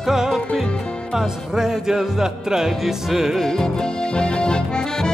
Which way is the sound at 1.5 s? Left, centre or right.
Centre.